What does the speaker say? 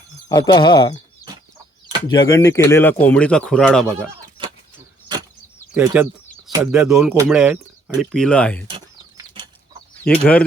आता हा जगनने केलेला कोंबडीचा खुराडा बघा. त्याच्यात सध्या दोन कोंबड्या आहेत आणि पिलं आहेत. हे घर.